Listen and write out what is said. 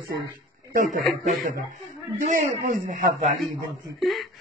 تو تفهم تو تفهم. الدواء لازم يحافظ عليه بنتي.